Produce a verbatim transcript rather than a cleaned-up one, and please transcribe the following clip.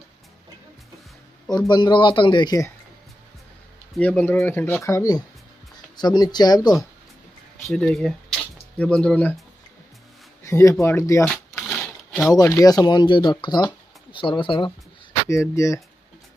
और बंदरों का आतंक देखिए, ये बंदरों ने खिंड रखा है अभी, सब नीचे आए अब तो। ये देखिए, ये बंदरों ने ये पाड़ दिया, क्या कर दिया सामान जो रखा था सारा सारा फेंक दिया।